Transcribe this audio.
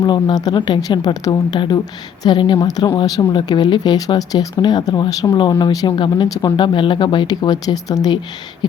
ఉన్న అతను టెన్షన్ పడుతూ ఉంటాడు. శరణ్య మాత్రం వాష్రూమ్లోకి వెళ్ళి ఫేస్ వాష్ చేసుకుని అతను వాష్రూమ్లో ఉన్న విషయం గమనించకుండా మెల్లగా బయటికి వచ్చేస్తుంది.